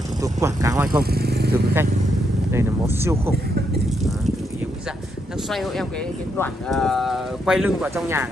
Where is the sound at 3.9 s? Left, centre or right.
Centre.